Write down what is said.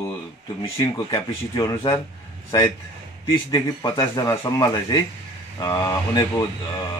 त्यो मेसिनको क्यापेसिटी अनुसार सायद 30 देखि 50 जनासम्मलाई चाहिँ उनीहरूको।